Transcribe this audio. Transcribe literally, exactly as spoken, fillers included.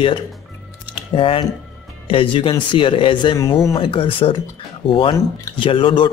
Here, and as you can see here, as I move my cursor, one yellow dot.